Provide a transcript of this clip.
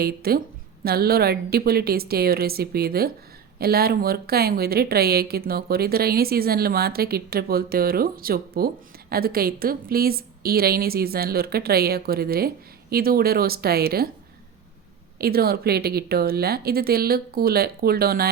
ಐತು. ನಲ್ಲೊರು ಅಡ್ಡಿಪೊಲಿ tasty ಆಯೋ recipe ಇದು. ಎಲ್ಲಾರು ಮೊರ್ಕ ಹೆಂಗಿದ್ರೆ try ಹಾಕಿದ್ ನೋಕೋರು. ಇದು ರೈನಿ ಸೀಸನ್ಲಿ ಮಾತ್ರ ಕಿಟ್ರೆ ಪೋಲ್ತೆವರು ಚೊಪ್ಪು. ಅದಕ್ಕೈತು ಪ್ಲೀಸ್ ಈ ರೈನಿ ಸೀಸನ್ಲಿ ಒರ್ಕ ಟ್ರೈ ಹಾಕೋರಿದ್ರೆ. ಇದು ಕೂಡ ರೋಸ್ಟ್ ಆಯಿರು. ಇದ್ರ ஒரு ಪ್ಲೇಟಿಗೆ ಇಟ್ಟೋಲ್ಲ. ಇದು ತೆಲ್ಲು ಕೂಲ್ ಡೌನ್.